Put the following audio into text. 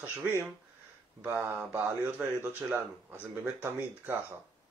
מתחשבים בעליות והירידות שלנו, אז הם באמת תמיד ככה.